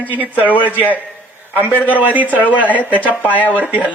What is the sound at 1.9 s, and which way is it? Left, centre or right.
Speech, right.